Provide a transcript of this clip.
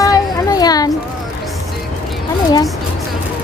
Ay, ano yan? Ano yan?